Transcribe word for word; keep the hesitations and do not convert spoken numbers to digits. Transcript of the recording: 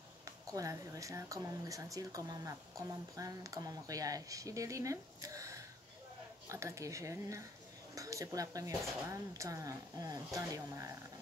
Coronavirus la, kòman m resanti l, kòman m ap, kòman m pran l, kòman m reyaji de li menm. Antanke jèn, se pou la premyè fwa m tande yon.